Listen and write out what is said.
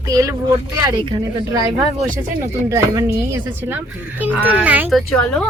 তেল ভরতে, আর এখানে তো ড্রাইভার বসেছে, নতুন ড্রাইভার নিয়েই এসেছিলাম। আর তো চলো।